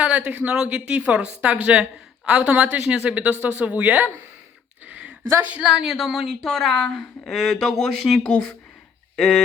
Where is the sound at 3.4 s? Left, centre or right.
Right.